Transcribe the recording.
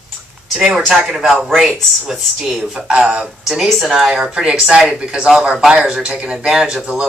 Today we're talking about rates with Steve. Denise and I are pretty excited because all of our buyers are taking advantage of the low